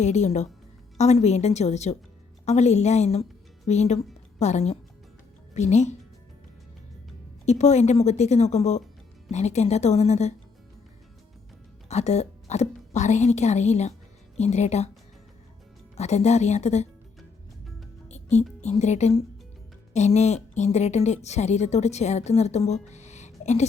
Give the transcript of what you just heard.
പേടിയുണ്ടോ? അവൻ വീണ്ടും ചോദിച്ചു. അവൾ ഇല്ല എന്നും വീണ്ടും പറഞ്ഞു. പിന്നെ ഇപ്പോൾ എന്റെ മുഖത്തേക്ക് നോക്കുമ്പോൾ നിനക്കെന്താ തോന്നുന്നത്? അത് അത് പറയാൻ എനിക്കറിയില്ല ഇന്ദ്രേട്ടാ. അതെന്താ അറിയാത്തത്? ഇന്ദ്രേട്ടൻ എന്നെ ഇന്ദ്രേട്ടന്റെ ശരീരത്തോട് ചേർത്ത് നിർത്തുമ്പോൾ എന്റെ